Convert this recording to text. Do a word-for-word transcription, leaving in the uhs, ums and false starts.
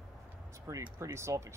It's pretty, pretty self-explanatory.